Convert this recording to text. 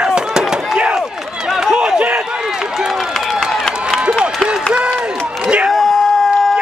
Yes! Come on, kid! Come on, Kinsey! Yeah!